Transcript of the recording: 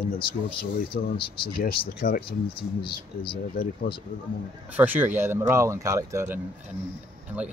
And scored so late on suggests the character in the team is very positive at the moment. For sure, yeah, the morale and character and like I